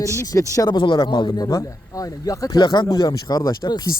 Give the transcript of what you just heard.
Geçiş arabası olarak mı aldın baba? Aynen öyle. Aynen. Yakıt yapıyor Plakan güzelmiş kardeşler. Pis.